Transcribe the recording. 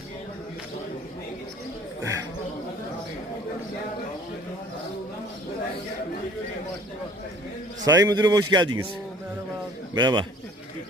Sayın Müdürüm hoş geldiniz. Merhaba. Merhaba.